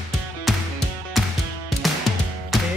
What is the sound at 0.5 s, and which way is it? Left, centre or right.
Music, centre.